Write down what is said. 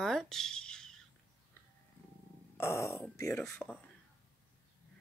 Watch. Oh, beautiful.